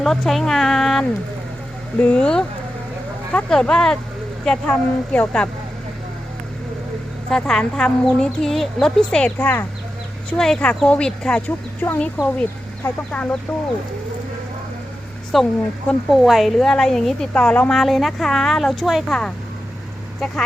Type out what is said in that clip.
รถใช้งาน หรือ ถ้าเกิดว่าจะทำเกี่ยวกับ สถานธรรมมูลนิธิรถพิเศษค่ะ ช่วยค่ะโควิดค่ะช่วงนี้โควิด ใครต้องการรถตู้ ส่งคนป่วยหรืออะไรอย่างนี้ติดต่อเรามาเลยนะคะ เราช่วยค่ะ จะขาย